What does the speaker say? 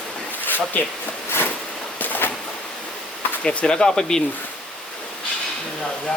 ก็เก็บ เก็บเสร็จแล้วก็เอาไปบิน